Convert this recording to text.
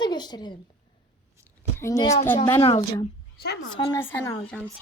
Gösterelim. Ne Sen göster, ben alacağımı alacağım. Sen mi alacaksın? Sonra sen alacaksın.